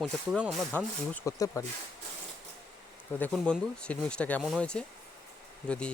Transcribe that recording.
75 গ্রাম আমরা ধান ইউজ করতে পারি। তো দেখুন বন্ধু, সিডমিক্সটা কেমন হয়েছে। যদি